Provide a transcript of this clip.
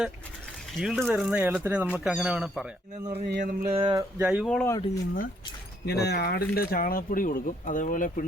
Yield തരുന്ന ഏലത്തിനെ നമുക്ക് അങ്ങനെ വേണം പറയാം. എന്ന് പറഞ്ഞു കഴിഞ്ഞാൽ നമ്മൾ ജൈവവളമായിട്ട് ചെയ്യുന്ന ഇങ്ങനെ ആടിന്റെ ചാണകപ്പൊടി കൊടുക്കും, അതേപോലെ.